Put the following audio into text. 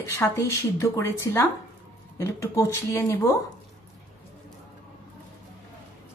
সাথেই সিদ্ধ করেছিলাম, এগুলো একটু কচলিয়ে নেব।